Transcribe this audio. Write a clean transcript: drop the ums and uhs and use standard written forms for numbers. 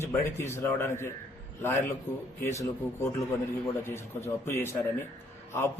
బయట తీసుకురావడానికి లాయర్లకు, కేసులకు, కోర్టులకు అన్నిటికీ కూడా చేసిన కొంచెం అప్పు చేశారని, ఆ అప్పు.